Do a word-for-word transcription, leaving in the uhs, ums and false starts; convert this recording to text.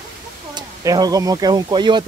Eso como que es un coyote.